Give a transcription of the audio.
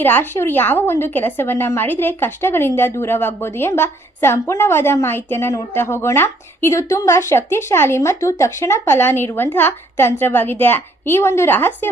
ರಾಶಿಯವರು ಯಾವ ಒಂದು ಕೆಲಸವನ್ನ ಮಾಡಿದರೆ ಕಷ್ಟಗಳಿಂದ ದೂರವಾಗಬಹುದು ಎಂಬ ಸಂಪೂರ್ಣವಾದ ಮಾಹಿತಿಯನ್ನು ನೋಡ್ತಾ ಹೋಗೋಣ. ಇದು ತುಂಬಾ ಶಕ್ತಿಶಾಲಿ ಮತ್ತು ತಕ್ಷಣ ಫಲ ನೀಡುವಂತಹ ತಂತ್ರವಾಗಿದೆ. ಈ ಒಂದು ರಹಸ್ಯ.